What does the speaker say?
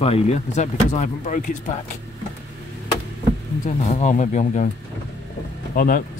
Failure. Is that because I haven't broke its back? I don't know. Oh, maybe I'm going. Oh no,